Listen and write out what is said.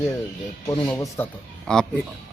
করুণ অবস্থা তো।